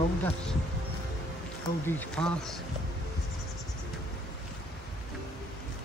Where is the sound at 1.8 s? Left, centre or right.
Centre.